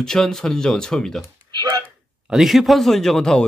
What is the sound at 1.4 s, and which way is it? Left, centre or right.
Hiccup, right.